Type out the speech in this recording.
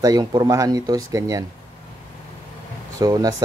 Yung pormahan nito is ganyan. So nasa